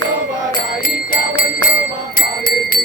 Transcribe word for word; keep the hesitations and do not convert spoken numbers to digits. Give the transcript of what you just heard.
राईचा वल्लोबा.